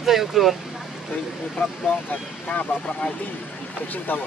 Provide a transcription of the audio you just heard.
ស្អីខ្លួន ទៅប្រាប់បងថាការបើប្រាប់ ID ទៅខ្ញុំទៅ។